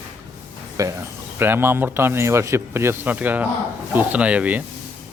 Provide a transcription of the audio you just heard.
ప్రేమామృతాన్ని వర్షింపజేస్తున్నట్టుగా చూస్తున్నాయి అవి.